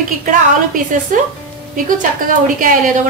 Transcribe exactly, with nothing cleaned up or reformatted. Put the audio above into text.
ఇక్కడ ఆలు పీసెస్ మీకు చక్కగా ఉడికాయో లేదో.